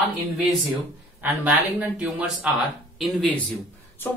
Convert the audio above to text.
Non-invasive and malignant tumors are invasive. So